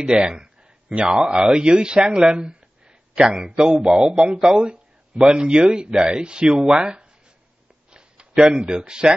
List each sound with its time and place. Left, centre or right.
0.0 s speech: centre
2.0 s a sound: centre
3.4 s speech: centre